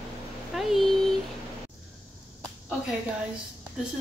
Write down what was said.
Bye! Okay guys, this